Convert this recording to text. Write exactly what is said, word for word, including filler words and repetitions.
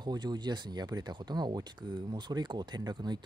北条氏康に敗れたことが大きく、もうそれ以降転落の一途。